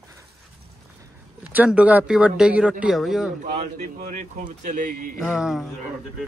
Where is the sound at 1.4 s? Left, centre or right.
Centre.